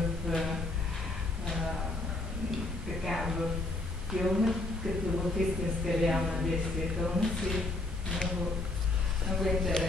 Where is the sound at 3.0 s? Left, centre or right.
Centre.